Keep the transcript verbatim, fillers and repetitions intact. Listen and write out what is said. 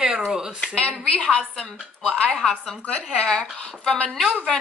And we have some, well, I have some good hair from a new vendor.